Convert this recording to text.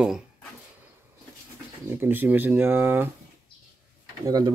Ini kondisi mesinnya. Ini akan.